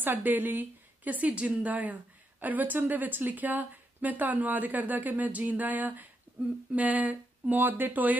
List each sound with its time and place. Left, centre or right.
0.0 s speech: right
6.3 s a sound: right
6.7 s speech: right